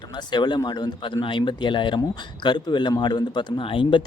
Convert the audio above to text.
செவலை மாடு வந்து பார்த்தோம்னா 57,000மும், கருப்பு வெள்ளை மாடு வந்து பார்த்தோம்னா 50.